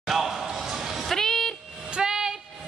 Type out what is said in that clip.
3, 2.